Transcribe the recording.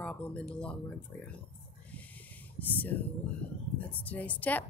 Problem in the long run for your health. So that's today's tip.